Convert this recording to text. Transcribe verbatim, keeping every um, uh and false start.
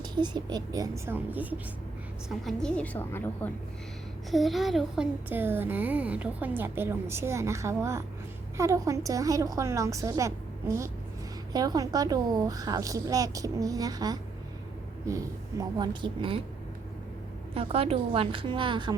ที่ สิบเอ็ด เดือน สอง ยี่สิบ สองพันยี่สิบสองอะทุกคน คือถ้าทุกคนเจอนะ ทุกคนอย่าไปหลงเชื่อนะคะ เพราะว่าถ้าทุกคนเจอให้ทุกคนลอง search แบบนี้ แล้วทุกคนก็ดูข่าวคลิปแรกคลิปนี้นะคะ นี่หมอพรทิพย์นะ แล้วก็ดูวันข้างล่างค่ะ